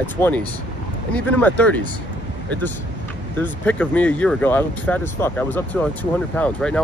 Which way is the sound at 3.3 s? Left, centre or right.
Centre.